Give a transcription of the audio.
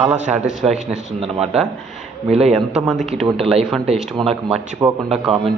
చాలా సాటిస్ఫాక్షన్ ఇస్తుంది అనమాట. మీలో ఎంతమందికి ఇటువంటి లైఫ్ అంటే ఇష్టమో నాకు మర్చిపోకుండా కామెంట్.